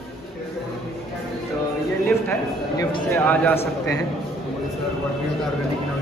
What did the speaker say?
तो ये लिफ्ट है, लिफ्ट से आ जा सकते हैं।